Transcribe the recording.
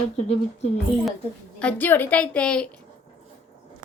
ಅಜ್ಜಿ ಹೊಡಿತೈತೆ.